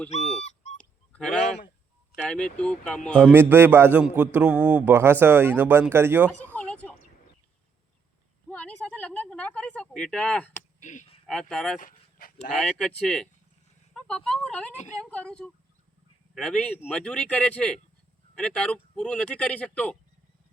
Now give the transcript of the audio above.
છું હું. ખરા ટાઈમે તું કામમાં આવે. અમિતભાઈ, બાજુમાં કૂતરું ભહસ, એને બંધ કરજો. આ શું બોલો છો? હું આની સાથે લગ્ન ના કરી શકું. બેટા, આ તારા લાયક જ છે. પણ પપ્પા, હું રવિને પ્રેમ કરું છું. રવિ મજૂરી કરે છે અને તારું પૂરું નથી કરી શકતો.